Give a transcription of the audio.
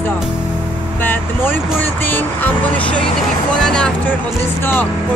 Dog. But the more important thing, I'm going to show you the before and after on this dog.